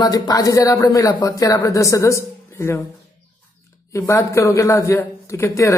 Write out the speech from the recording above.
એમાંથી 5,000 આપણે મેળવ્યા, અત્યારે આપણે 10 10 લઈ લેવાના. એ બાદ કરો, કેટલા થયા? તો કે 13.